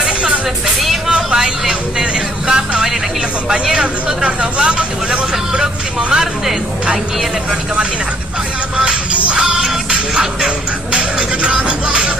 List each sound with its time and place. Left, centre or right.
0.7 s vehicle: centre
1.3 s music: centre
3.7 s vehicle: right
8.7 s music: right